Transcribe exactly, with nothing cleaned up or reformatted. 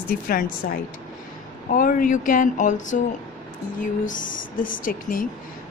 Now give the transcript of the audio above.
The front side, or you can also use this technique.